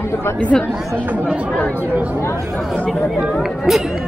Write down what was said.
Bizim.